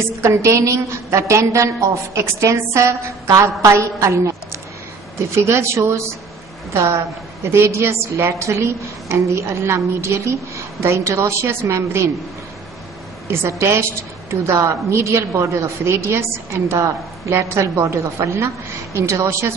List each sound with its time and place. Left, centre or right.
0.2 s a woman's voice: right
13.3 s a woman's voice: right